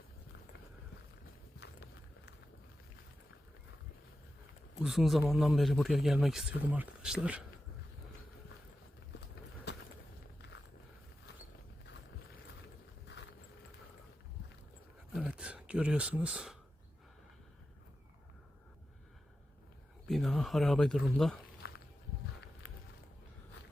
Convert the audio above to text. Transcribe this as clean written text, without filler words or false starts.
Uzun zamandan beri buraya gelmek istiyordum arkadaşlar. Evet, görüyorsunuz. Bina harabe durumda.